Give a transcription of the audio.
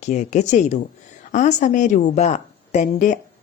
ചെയ്തു. ആ സമയം രൂപ തന്റെ